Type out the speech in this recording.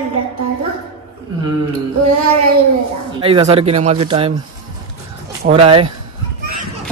लगता है ना। गाइस असर की नमाज के टाइम हो रहा है।